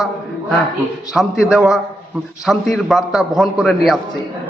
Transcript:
হ্যাঁ, শান্তি দেওয়া, শান্তির বার্তা বহন করে নিয়ে আসছে।